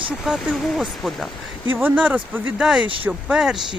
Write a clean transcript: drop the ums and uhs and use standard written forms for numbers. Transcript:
Шукати Господа. І вона розповідає, що перші